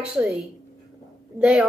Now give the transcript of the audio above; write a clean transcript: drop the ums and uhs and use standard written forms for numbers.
Actually, they